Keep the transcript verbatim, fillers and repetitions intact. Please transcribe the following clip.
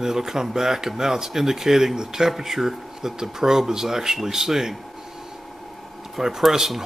It'll come back, and now it's indicating the temperature that the probe is actually seeing. If I press and